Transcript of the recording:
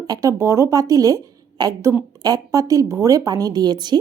একটা বড় পাতিলে একদম এক পাতিল ভরে পানি দিয়েছি।